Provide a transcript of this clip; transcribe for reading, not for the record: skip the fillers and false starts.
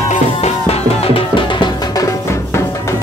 (no speech)